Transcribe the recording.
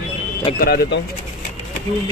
Check करा देता हूँ।